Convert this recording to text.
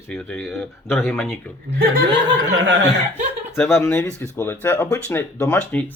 Свій отой дорогий манікюр. Це вам не віскі з колою, це обичний домашній.